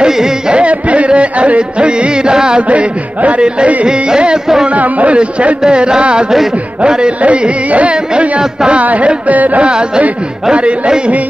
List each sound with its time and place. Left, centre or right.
0.0 s carnatic music: centre
0.6 s music: right
2.7 s speech: right
3.8 s music: right
4.6 s speech: right
5.6 s music: right
7.2 s speech: right
9.6 s music: right